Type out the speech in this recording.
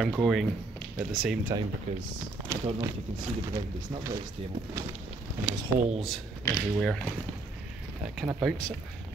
I'm going at the same time because I don't know if you can see the ground, it's not very stable and there's holes everywhere. Can I bounce it?